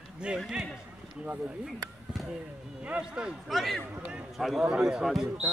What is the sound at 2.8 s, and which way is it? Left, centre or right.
Speech, centre.